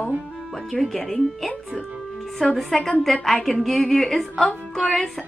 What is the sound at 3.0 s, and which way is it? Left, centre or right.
A woman's voice, centre.